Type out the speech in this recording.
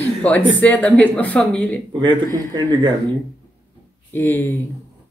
Pode ser da mesma família. Polenta com carne de galinha. E.